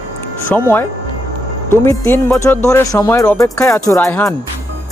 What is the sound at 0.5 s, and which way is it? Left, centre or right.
Speech, centre.